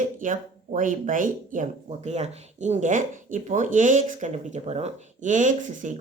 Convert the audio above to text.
Fy by m, ஓகேயா? இங்கே இப்போது ஏஎக்ஸ் கண்டுபிடிக்க போகிறோம். Ax is.